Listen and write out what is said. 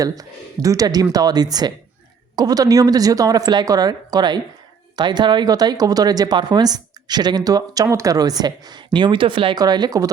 দুইটা ডিম তাওয়া দিচ্ছে। কবুতর নিয়মিত যেহেতু আমরা ফ্লাই করাই, তাই ধারাবাহিকতায় কবুতরের যে পারফরমেন্স সেটা কিন্তু চমৎকার রয়েছে। নিয়মিত ফ্লাই করাইলে কবুতর।